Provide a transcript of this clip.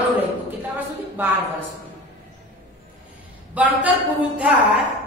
રહેતું. કેટલા વર્ષ સુધી? 12 વર્ષ સુધી. ભણતર પૂરું થાય.